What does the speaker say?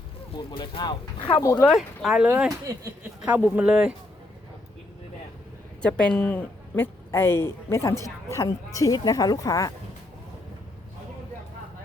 บูดหมดเลยข้าว ข้าวบูดเลยตายเลย ข้าวบูดมาเลย กินเลยแม่ จะเป็นเม็ดไอเม็ดทันชีสนะคะ ลูกค้า